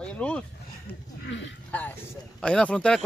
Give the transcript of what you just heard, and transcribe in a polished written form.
Hay luz. Ahí en la frontera.